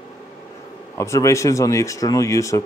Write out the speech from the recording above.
Observations on the external use of